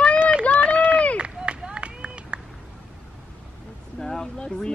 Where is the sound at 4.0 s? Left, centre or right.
Centre.